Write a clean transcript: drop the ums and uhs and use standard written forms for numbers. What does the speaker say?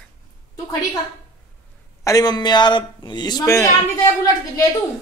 तू खड़ी कर। अरे मम्मी यार, इस पे मम्मी यार नहीं तो ये बुलेट ले दूं।